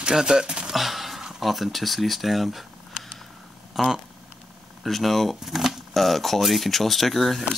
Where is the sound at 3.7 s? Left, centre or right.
Centre.